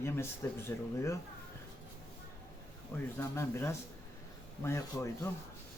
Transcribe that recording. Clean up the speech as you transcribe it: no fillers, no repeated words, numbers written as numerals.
Yemesi de güzel oluyor. O yüzden ben biraz maya koydum.